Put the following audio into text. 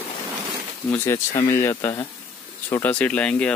मुझे अच्छा मिल जाता है। छोटा सीड लाएंगे।